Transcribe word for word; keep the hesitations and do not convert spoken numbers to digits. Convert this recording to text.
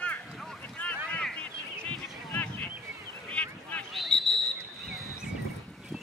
It's not a penalty, it's a change of possession. He had possession.